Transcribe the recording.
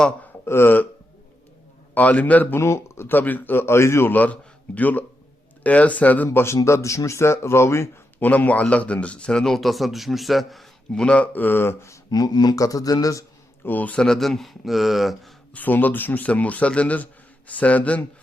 Alimler bunu tabi ayırıyorlar. Diyor eğer senedin başında düşmüşse ravi ona muallak denir. Senedin ortasına düşmüşse buna munkatı denir. O senedin sonunda düşmüşse mursel denir. Senedin